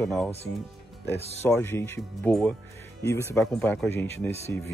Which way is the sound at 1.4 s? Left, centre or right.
Centre.